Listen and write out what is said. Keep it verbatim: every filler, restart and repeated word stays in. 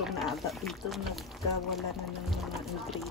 Na ata dito, nagkawala na ng mga ingredients.